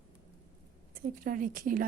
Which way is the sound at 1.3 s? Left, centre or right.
Right.